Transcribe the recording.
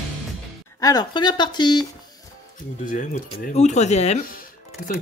Alors, première partie. Ou deuxième, ou troisième. Ou troisième. Ou cinquième.